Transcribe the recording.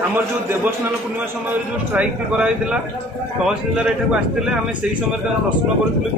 ଆମର ଯେଉଁ ଦେବସ୍ନାନ ପୂର୍ଣ୍ଣିମା ସମୟରେ ଯେଉଁ ଷ୍ଟ୍ରାଇକ୍ କରାହେଇଥିଲା, ତହସିଲଦାର ଏଠାକୁ ଆସିଥିଲେ। ଆମେ ସେହି ସମୟରେ ତାଙ୍କୁ ପ୍ରଶ୍ନ କରିଥିଲୁ।